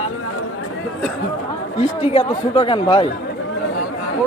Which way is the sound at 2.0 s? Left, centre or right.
Centre.